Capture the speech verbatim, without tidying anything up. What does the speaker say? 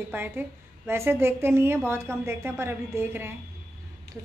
पाए थे। वैसे देखते नहीं है, बहुत कम देखते हैं, पर अभी देख रहे हैं। तो।